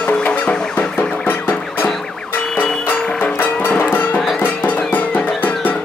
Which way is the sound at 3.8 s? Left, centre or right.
Left.